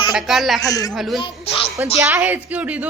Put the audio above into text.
आकडा काढला हलून हलून, पण ती आहेच केवढी.